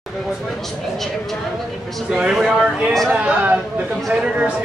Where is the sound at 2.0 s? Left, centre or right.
Centre.